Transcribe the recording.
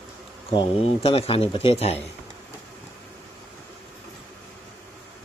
ของธนาคารแห่งประเทศไทย